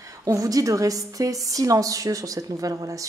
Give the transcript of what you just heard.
On vous dit de rester silencieux sur cette nouvelle relation.